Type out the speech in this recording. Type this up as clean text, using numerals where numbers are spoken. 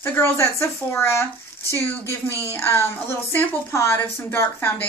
The girls at Sephora to give me a little sample pod of some dark foundation.